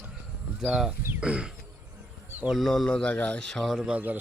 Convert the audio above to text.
যা অন্য অন্য জায়গায় শহর বাজার।